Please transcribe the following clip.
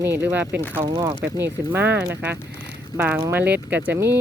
นี้หรือว่าเป็นเขางอกแบบนี้ขึ้นมานะคะ บางเมล็ดก็จะมี